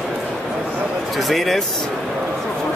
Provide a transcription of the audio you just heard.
Zu sehen ist.